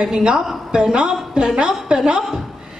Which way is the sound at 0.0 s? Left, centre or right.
Right.